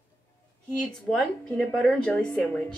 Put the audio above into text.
He eats one peanut butter and jelly sandwich.